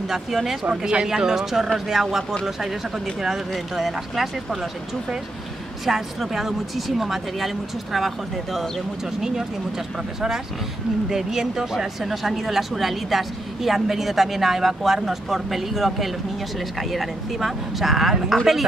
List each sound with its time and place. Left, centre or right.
0.1 s speech: centre
0.7 s speech: right
3.5 s speech: centre
5.9 s speech: centre
9.2 s speech: centre
11.1 s speech: centre